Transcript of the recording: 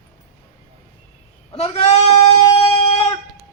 Honour guard!